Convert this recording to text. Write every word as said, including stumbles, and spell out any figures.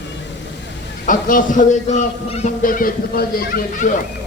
아까 사회자 삼성대 대표가 얘기했죠.